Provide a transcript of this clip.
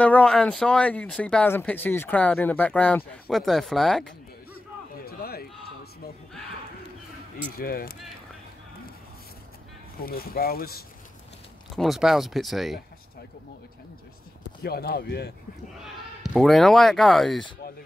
The right hand side, you can see Bowers and Pitsea crowd in the background with their flag. Today, so small. He's, yeah. Corner for Bowers. Corner for Bowers and Pitsea. Hashtag got more. Yeah, I know, yeah. Ball in, away it goes.